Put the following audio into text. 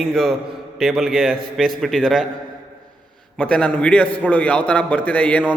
ಟೇಬಲ್ಗೆ ಸ್ಪೇಸ್ ಬಿಟ್ಟಿದ್ದಾರೆ. ಮತ್ತು ನನ್ನ ವೀಡಿಯೋಸ್ಗಳು ಯಾವ ಥರ ಬರ್ತಿದೆ, ಏನು.